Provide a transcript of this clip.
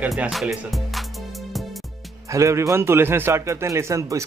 करते हैं आज का lesson. Hello everyone, तो लेसन स्टार्ट करते हैं। लेसन।